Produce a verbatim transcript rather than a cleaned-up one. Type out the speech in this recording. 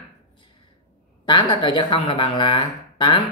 tám ta trừ cho không là bằng là tám.